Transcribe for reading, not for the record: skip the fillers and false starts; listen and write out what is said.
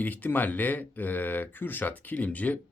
İhtimalle Kürşat Kilimci.